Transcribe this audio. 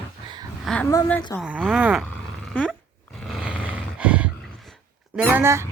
한 번만 줘. 응? 내려놔.